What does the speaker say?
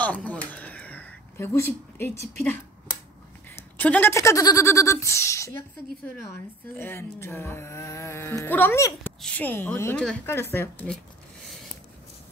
150 HP다. 조정자 태클 두두두두두. 이약수 기술을 안 쓰시는 건가? 꾸럼님! 쉥. 제가 헷갈렸어요. 네.